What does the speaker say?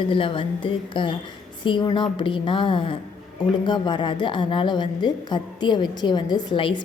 இதில் வந்து சீவனோம் அப்படின்னா ஒழுங்காக வராது. அதனால் வந்து கத்தியை வச்சே வந்து ஸ்லைஸ்.